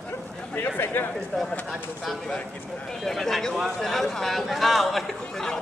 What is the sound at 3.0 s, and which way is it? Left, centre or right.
Speech, centre.